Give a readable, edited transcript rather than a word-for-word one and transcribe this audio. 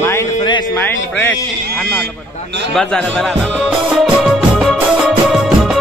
Mind fresh, mind fresh. बस झालं, चला आता.